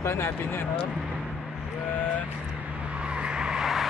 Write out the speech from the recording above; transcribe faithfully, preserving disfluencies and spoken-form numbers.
Pa natin yan. Uh,